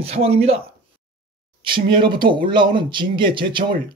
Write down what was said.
상황입니다. 추미애로부터 올라오는 징계 제청을